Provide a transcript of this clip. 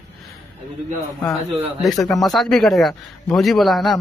अभी रुक जाओ, मसाज होगा भाई। देख सकते हैं, मसाज भी करेगा, भौजी बोला है ना।